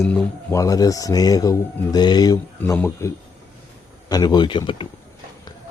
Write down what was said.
നിന്നും വളരെ സ്നേഹവും ദയയും നമുക്ക് അനുഭവിക്കാൻ പറ്റും.